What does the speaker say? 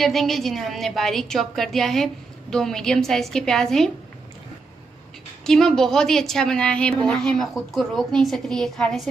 कर देंगे जिन्हें हमने बारीक चॉप कर दिया है। 2 मीडियम साइज़ के प्याज हैं। कीमा बहुत ही अच्छा बना है, मैं ख़ुद को रोक नहीं सक रही है खाने से।